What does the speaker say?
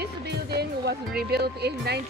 This building was rebuilt in